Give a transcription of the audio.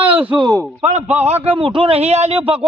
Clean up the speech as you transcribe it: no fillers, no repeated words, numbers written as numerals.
આવ્યો છું. પણ ભહો કે મોઢું નહીં આલ્યું ભગવાન.